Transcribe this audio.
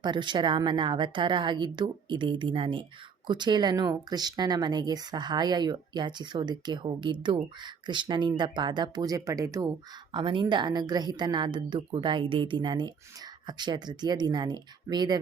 ಪರಶುರಾಮನ ಅವತಾರ ಆಗಿದ್ದು ಇದೇ ದಿನನೇ. ಕುಚೇಲನು ಕೃಷ್ಣನ ಮನೆಗೆ ಸಹಾಯ ಯಾಚಿಸೋದಕ್ಕೆ ಹೋಗಿದ್ದು, ಕೃಷ್ಣನಿಂದ ಪಾದಪೂಜೆ ಪಡೆದು ಅವನಿಂದ ಅನುಗ್ರಹಿತನಾದದ್ದು ಕೂಡ ಇದೇ ದಿನನೇ, ಅಕ್ಷಯ ತೃತೀಯ ದಿನನೇ. ವೇದ.